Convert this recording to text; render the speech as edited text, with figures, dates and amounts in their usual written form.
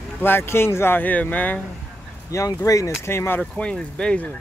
Black Kings out here, man. Young greatness came out of Queens, Baisley.